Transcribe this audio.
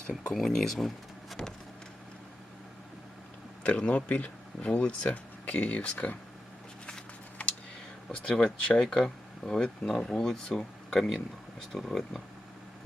Тим комунізмом. Тернопіль, вулиця Київська. Острівець Чайка, вид на вулицю Камінну. Ось тут видно.